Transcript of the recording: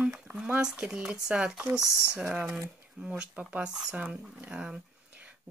Маски для лица от Kiehl's может попасться.